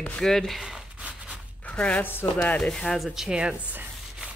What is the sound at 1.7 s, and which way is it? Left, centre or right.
Speech, left.